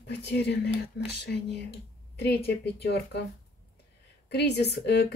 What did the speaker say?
Потерянные отношения. Третья пятерка. Кризис.